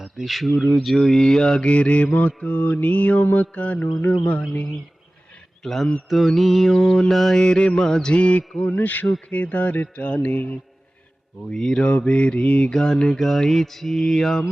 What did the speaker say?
সূর্যই আগের মতো নিয়ম কানুন মানে, ক্লান্ত নিয় নায়ের মাঝি কোন সুখে দাঁড় টানে। ওই রবেরই গান গাইছি।